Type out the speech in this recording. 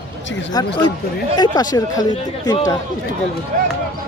ঠিক আছে। আর ওই এই পাশের খালি তিনটা একটু বলবো।